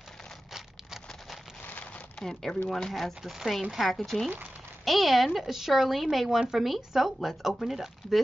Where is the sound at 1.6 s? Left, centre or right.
Left.